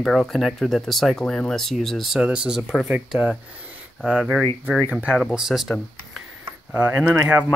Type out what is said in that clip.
Barrel connector that the Psychoanalyst uses. So this is a perfect, very, very compatible system. And then I have